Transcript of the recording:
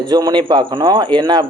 Zoom பண்ணி பார்க்கணும். என்ன?